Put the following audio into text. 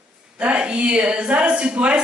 Та, і зараз відбувається.